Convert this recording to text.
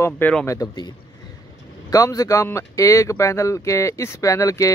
एम्पेयरों में तब्दील। कम से कम एक पैनल के, इस पैनल के।